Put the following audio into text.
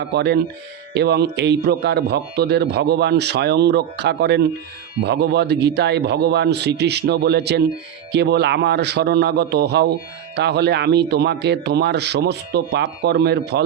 করেন এবং এই প্রকার ভক্তদের ভগবান স্বয়ং রক্ষা করেন। ভগবদ্ গীতায় ভগবান শ্রীকৃষ্ণ বলেছেন, কেবল আমার শরণাগত হও, তাহলে আমি তোমাকে তোমার সমস্ত পাপকর্মের ফল।